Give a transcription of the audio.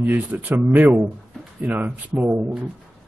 Used it to mill, you know, small